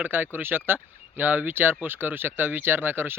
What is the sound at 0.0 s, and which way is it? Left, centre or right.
Speech, right.